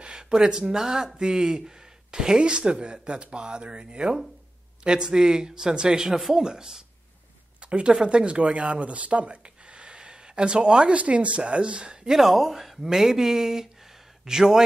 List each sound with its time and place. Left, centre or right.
0.0 s speech: right
7.6 s speech: right
8.4 s speech: right
9.9 s a sound: right
11.0 s speech: right
12.1 s speech: centre